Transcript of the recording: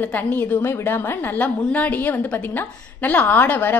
தண்ணி எதுவுமே விடாமல் நல்லா முன்னாடியே வந்து பார்த்திங்கன்னா நல்லா ஆடை வர.